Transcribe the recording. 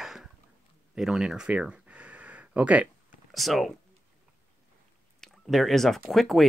They don't interfere. Okay, so there is a quick way